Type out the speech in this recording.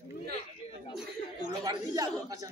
Ulo barquilla.